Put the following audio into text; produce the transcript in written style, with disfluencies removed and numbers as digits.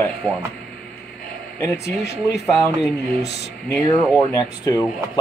Platform. And it's usually found in use near or next to a